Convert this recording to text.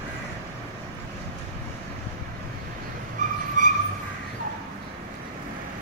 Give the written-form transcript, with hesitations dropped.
(no speech)